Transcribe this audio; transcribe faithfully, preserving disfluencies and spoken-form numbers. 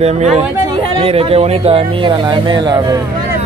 Mire, mire, qué bonita miran la Mela, ve.